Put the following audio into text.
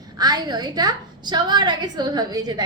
I know এটা সবার আগে সোল্ড হবে। এই যে।